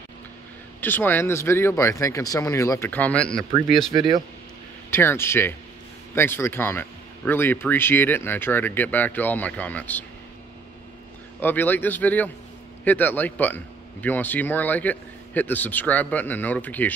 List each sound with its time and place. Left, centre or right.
0.7 s speech: centre
3.9 s speech: centre
4.9 s speech: centre
11.3 s speech: centre